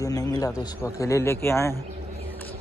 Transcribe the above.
ये नहीं मिला तो इसको अकेले लेके आए हैं।